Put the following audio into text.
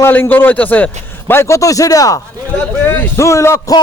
Link গরু হইতেছে। ভাই, কত হইছে এটা? 2 লক্ষ।